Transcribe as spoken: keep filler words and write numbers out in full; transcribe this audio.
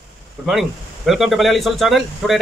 Good morning, welcome to Malayali Soul channel. Today.